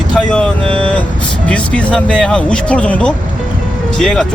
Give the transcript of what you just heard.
타이어는 비슷비슷한데 한 50% 정도? 뒤에가.